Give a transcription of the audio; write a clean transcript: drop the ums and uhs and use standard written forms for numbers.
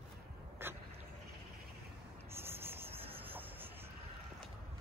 Come.